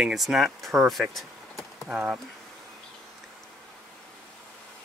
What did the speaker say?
It's not perfect.